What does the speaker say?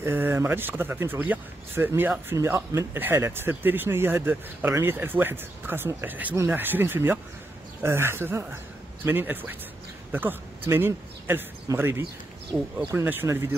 ما غاديش تقدر تعطي مفعوليه في 100% من الحالات. فبالتالي شنو هي هاد 400 الف واحد؟ تقاسموا حسبوا منها 20%، 80 الف واحد، d'accord، 80 الف مغربي. وكلنا شفنا الفيديو.